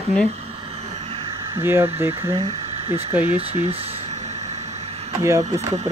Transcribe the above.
ने ये आप देख रहे हैं इसका ये चीज़, ये आप इसको।